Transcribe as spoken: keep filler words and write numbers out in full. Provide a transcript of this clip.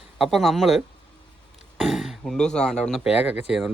അപ്പോൾ നമ്മൾ ഉണ്ടൂസ് ആണ്ട് അവിടുന്ന് പാക്കൊക്കെ ചെയ്യുന്നുണ്ട്.